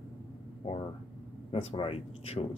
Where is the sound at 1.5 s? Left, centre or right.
Left.